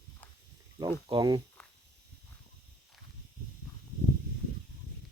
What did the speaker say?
ลองกอง